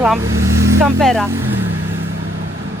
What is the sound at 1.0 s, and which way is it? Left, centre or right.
Speech, centre.